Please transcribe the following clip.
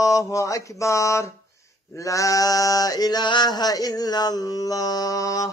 Akbar. La ilaha illalloh.